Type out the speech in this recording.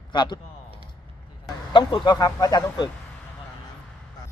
ครับ ต้องฝึกแล้วครับพระอาจารย์ต้องฝึก